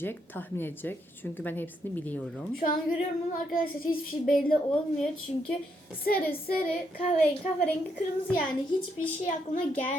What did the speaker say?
Tahmin edecek. Çünkü ben hepsini biliyorum. Şu an görüyorum ama arkadaşlar hiçbir şey belli olmuyor. Çünkü sarı sarı, kahverengi kahverengi, kırmızı, yani hiçbir şey aklıma gelmiyor.